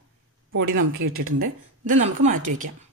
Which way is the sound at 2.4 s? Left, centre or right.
Right.